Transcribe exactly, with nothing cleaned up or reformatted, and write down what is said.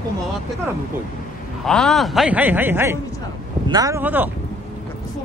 こ回ってから向こう行く。ああ、はいはいはいはい。なるほど。